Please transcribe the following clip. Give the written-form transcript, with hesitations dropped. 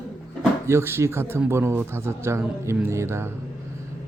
역시 같은 번호 5장입니다.